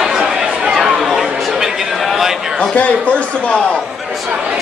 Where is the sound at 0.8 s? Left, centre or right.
Centre.